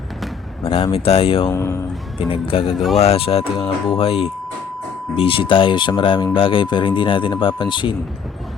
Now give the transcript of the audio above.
Marami tayong pinaggagawa sa ating mga buhay. Busy tayo sa maraming bagay pero hindi natin napapansin.